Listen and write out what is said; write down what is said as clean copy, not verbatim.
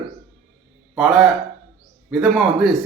பல விதமாக வந்து.